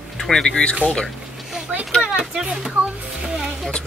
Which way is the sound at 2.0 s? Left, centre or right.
Centre.